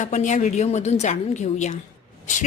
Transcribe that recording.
आपण या व्हिडिओमधून जाणून घेऊया. श्री.